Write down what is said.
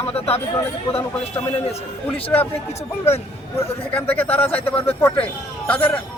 আমাদের দাবিগুলো নাকি প্রধান উপদেষ্টা মেনে নিয়েছে। পুলিশরা আপনি কিছু বলবেন, সেখান থেকে তারা যাইতে পারবে কোর্টে, তাদের।